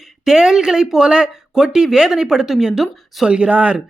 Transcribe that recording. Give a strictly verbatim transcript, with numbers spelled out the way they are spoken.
தேள்களைப் போல கொட்டி வேதனைப்படுத்தும் என்றும் சொல்கிறார்.